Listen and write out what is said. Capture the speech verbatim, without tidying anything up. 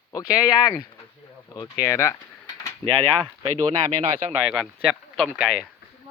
โอเคยัง โอเคนะ เดี๋ยวเดี๋ยวไปดูหน้าแม่น้อยสักหน่อยก่อนแซ่บต้มไก่